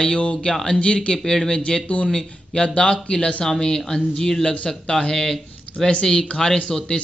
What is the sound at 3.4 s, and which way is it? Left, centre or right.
A man's voice, left.